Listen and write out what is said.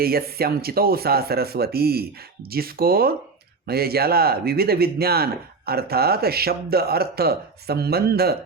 यस्यां चितौ सा सरस्वती. जिसको म्हणजे ज्याला विविध विज्ञान अर्थात शब्द, अर्थ, संबंध.